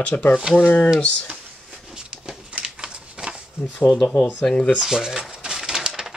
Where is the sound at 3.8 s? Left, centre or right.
Left.